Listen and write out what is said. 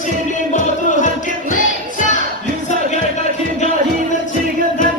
시민 모두 함께 외쳐! 윤석열과 김건희는 지금.